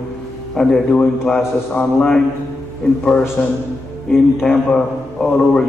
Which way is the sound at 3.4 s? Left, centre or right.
Left.